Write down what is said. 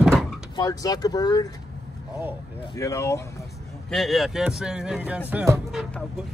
Mark Zuckerberg. Oh, yeah. You know, can't say anything against him.